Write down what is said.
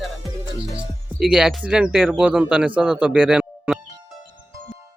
ಈಗ ಆಕ್ಸಿಡೆಂಟ್ ಇರ್ಬೋದು ಅಂತ ಅನಿಸೋದು ಅಥವಾ ಬೇರೆ?